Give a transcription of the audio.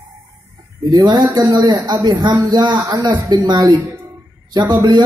Diriwayatkan oleh Abi Hamzah Anas bin Malik. Siapa beliau?